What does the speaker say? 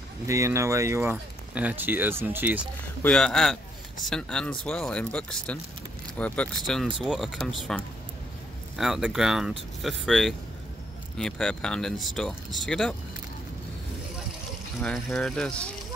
Do you know where you are? Yeah, cheaters and cheese. We are at St. Anne's Well in Buxton, where Buxton's water comes from. Out the ground for free. And you pay £1 in the store. Let's check it out. Alright, here it is.